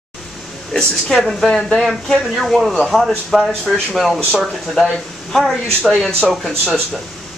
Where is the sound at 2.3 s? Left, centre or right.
Centre.